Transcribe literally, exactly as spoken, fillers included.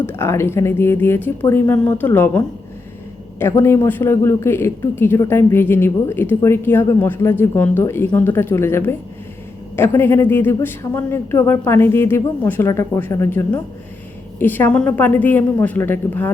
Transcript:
আর এখানে দিয়ে দিয়েছি পরিমাণ মতো লবণ। এখন এই মশলাগুলোকে একটু কিছুটা টাইম ভেজে নিব। এতে করে কী হবে, মশলার যে গন্ধ, এই গন্ধটা চলে যাবে। এখন এখানে দিয়ে দেবো সামান্য একটু আবার পানি দিয়ে দেবো মশলাটা কষানোর জন্য। এই সামান্য পানি দিয়ে আমি মশলাটাকে ভালো।